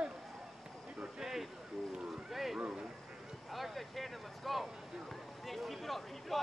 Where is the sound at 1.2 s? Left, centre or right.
Centre.